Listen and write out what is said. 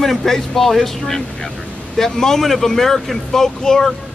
In baseball history, that moment of American folklore.